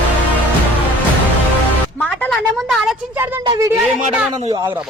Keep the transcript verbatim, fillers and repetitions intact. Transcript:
మాటలు అనే ముందు ఆలోచించాడుండే వీడియో. ఏ మాటలన్నా నువ్వు ఆగురా.